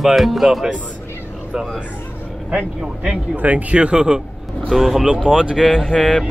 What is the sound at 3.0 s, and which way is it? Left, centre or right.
Speech, right.